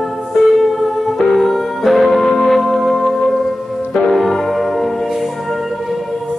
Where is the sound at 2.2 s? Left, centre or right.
Centre.